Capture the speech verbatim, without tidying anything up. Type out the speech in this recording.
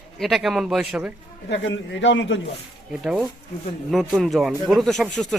এটা কেমন বয়স হবে? এটাকে এটাও নতুন জোয়ান। এটাও নতুন জোয়ান। গরু তো সব সুস্থ।